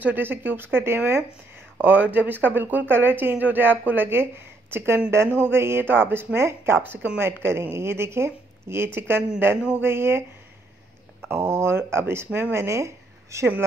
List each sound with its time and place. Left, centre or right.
0.0 s a woman's voice: right
11.2 s a woman's voice: right